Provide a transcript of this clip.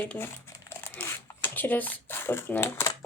Через одне.